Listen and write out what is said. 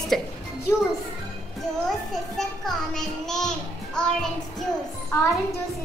Juice. Juice is a common name. Orange juice. Orange juice.